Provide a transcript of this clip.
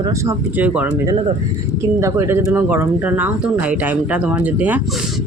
সব কিছুই গরমে, জানো তো। কিন্তু দেখো এটা যদি তোমার গরমটা না হতো না, এই টাইমটা তোমার যদি, হ্যাঁ।